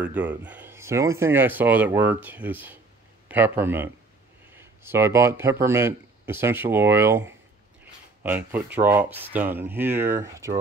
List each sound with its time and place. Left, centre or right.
0.0 s speech: centre